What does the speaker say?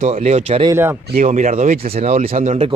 Leo Chiarella, Diego Milardovich, el senador Lisandro Enrico.